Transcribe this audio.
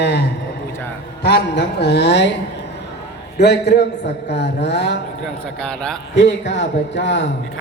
ขอบูชา ท่านทั้งหลาย ด้วยเครื่องสักการะ ด้วยเครื่องสักการะ ที่ข้าพเจ้า ที่ข้